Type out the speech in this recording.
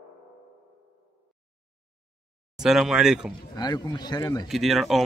السلام عليكم. وعليكم السلام. كي دايرة؟